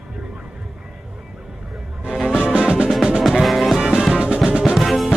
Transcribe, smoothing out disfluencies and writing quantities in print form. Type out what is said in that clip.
(no speech)